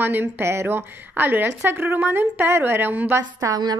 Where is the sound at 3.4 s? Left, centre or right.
Right.